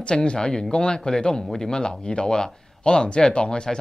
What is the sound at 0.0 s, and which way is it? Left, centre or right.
Speech, left.